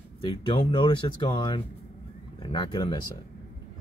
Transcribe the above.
If they don't notice it's gone, they're not going to miss it.